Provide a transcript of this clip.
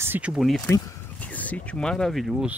Sítio bonito, hein? Que sítio maravilhoso.